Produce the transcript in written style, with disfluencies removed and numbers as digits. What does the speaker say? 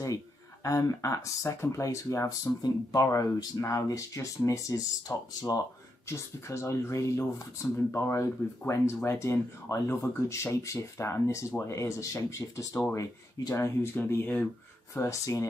At second place we have Something Borrowed. Now this just misses top slot just because I really love Something Borrowed with Gwen's Wedding. I love a good shapeshifter, and this is what it is, a shapeshifter story. You don't know who's going to be who. First seeing it.